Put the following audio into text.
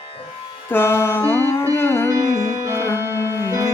Tharani.